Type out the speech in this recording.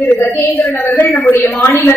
திரு கஜேந்திரன் அவர்கள் நம்முடைய மாநில.